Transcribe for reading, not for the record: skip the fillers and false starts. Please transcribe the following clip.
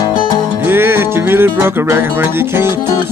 Yes, you really broke a record when you came to.